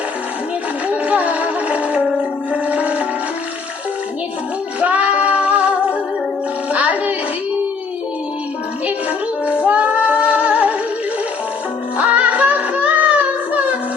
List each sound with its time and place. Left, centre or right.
0.9 s music: right
4.8 s music: right
9.6 s female singing: right
11.9 s music: right